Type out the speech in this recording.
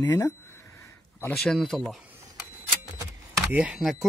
هنا علشان نطلعها. إحنا كل.